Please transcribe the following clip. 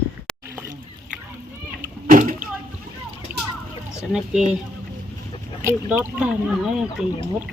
Tam no ces lwj dob tag no na ces yuav muab.